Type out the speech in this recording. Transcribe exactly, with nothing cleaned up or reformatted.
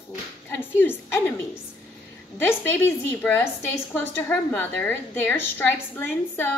confuse enemies. This baby zebra stays close to her mother. Their stripes blend so.